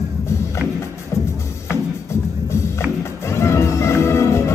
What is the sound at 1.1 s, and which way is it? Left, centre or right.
Music, left.